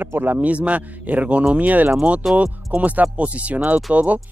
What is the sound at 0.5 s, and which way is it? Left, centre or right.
Speech, right.